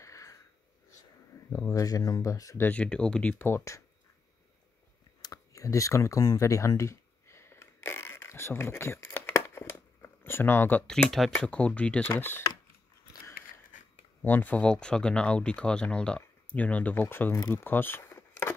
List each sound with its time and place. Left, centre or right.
0.0 s a sound: left
1.5 s speech: left
2.7 s speech: centre
3.3 s speech: left
5.2 s speech: left
6.8 s a sound: left
10.9 s speech: centre
11.4 s speech: centre
12.1 s speech: left
14.2 s speech: left
14.6 s speech: centre; by 17.4 s left
17.5 s a sound: left